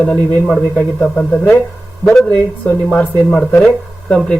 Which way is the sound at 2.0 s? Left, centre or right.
Centre.